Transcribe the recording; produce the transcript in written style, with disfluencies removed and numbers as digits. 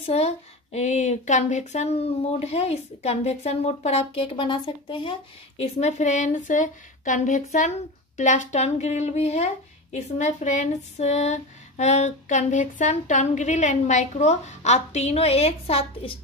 Convection mode है, इस convection mode पर आप केक बना सकते हैं। इसमें friends convection plus turn grill भी है। इसमें friends convection, turn grill and micro आप तीनों एक साथ।